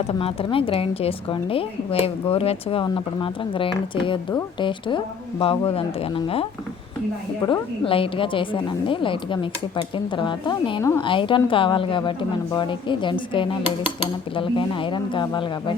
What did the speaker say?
మాత్రమే గ్రైండ్ చేసుకోండి. గోరువెచ్చగా ఉన్నప్పుడు మాత్రం గ్రైండ్ చేయొద్దు, టేస్ట్ బాగోదు అంతగనంగా. ఇప్పుడు లైట్గా చేశానండి. లైట్గా మిక్సీ పట్టిన తర్వాత నేను ఐరన్ కావాలి కాబట్టి మన బాడీకి, జెంట్స్కైనా లేడీస్కైనా పిల్లలకైనా ఐరన్ కావాలి కాబట్టి.